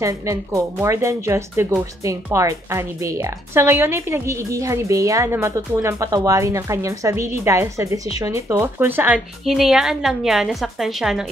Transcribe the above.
Resentment ko more than just the ghosting part, ani Bea. Sa ngayon ay pinag-iigihan ni Bea na matutunang patawarin ang kanyang sarili dahil sa desisyon nito kung saan hinayaan lang niya na saktan siya ng